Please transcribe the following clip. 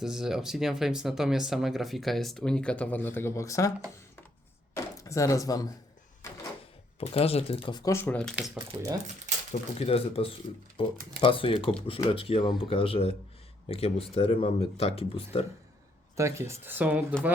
Z Obsidian Flames, natomiast sama grafika jest unikatowa dla tego boksa. Zaraz Wam pokażę, tylko w koszuleczkę spakuję. To póki teraz pasuje koszuleczki, ja Wam pokażę, jakie boostery. Mamy taki booster. Tak jest. Są dwa.